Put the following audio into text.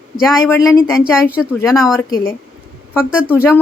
ज्या आईवडिलांनी त्यांचे आयुष्य तुझ्या नावावर केले, फक्त तुझ्यामुळे.